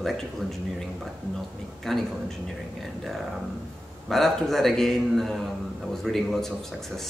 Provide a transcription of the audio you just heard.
Electrical engineering, but not mechanical engineering. And but after that, again, I was reading lots of success